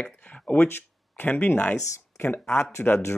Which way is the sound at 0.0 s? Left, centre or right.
Left.